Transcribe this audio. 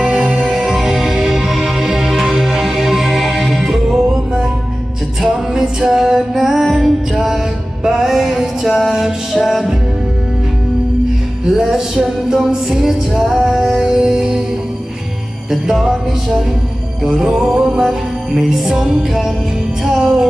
ก็กลัวว่ามันจะทำให้เธอนั้นจากไป จากฉัน และฉันต้องเสียใจ แต่ตอนนี้ฉันก็รู้ว่ามันไม่สำคัญเท่า